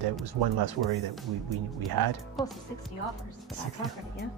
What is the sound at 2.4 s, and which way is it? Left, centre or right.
Speech, centre.